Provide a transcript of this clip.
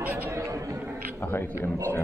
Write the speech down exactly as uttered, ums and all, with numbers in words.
Ach, A T M.